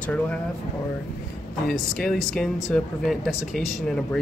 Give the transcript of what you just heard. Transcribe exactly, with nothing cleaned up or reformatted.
Turtle have are the scaly skin to prevent desiccation and abrasion.